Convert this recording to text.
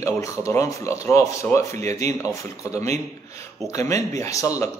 أو الخدران في الأطراف سواء في اليدين أو في القدمين، وكمان بيحصل لك.